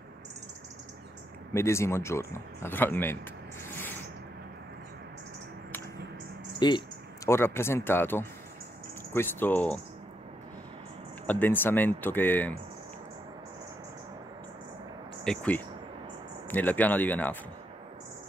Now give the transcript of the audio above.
Medesimo giorno, naturalmente. E ho rappresentato questo addensamento che è qui, nella piana di Venafro.